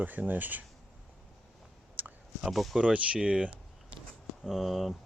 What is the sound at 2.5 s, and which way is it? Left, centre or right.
Speech, centre.